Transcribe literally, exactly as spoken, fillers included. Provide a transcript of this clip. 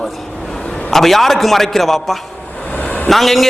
அப்ப யாருக்கு மறைக்கிற வாப்பா? நாங்க எங்க?